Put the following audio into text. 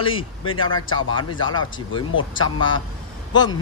Bên em đang chào bán với giá là chỉ với 100, vâng.